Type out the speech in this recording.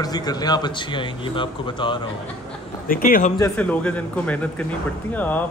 मर्जी कर लें, आप अच्छी आएंगी, मैं आपको बता रहा हूँ। देखिए हम जैसे लोग हैं जिनको मेहनत करनी पड़ती है, आप।